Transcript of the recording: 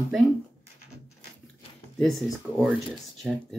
This is gorgeous. Check this.